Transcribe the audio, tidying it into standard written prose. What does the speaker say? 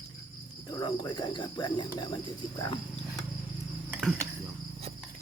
ตกลงคุยกันกับเพื่อนอย่างแล้ววันที่19 เดี๋ยว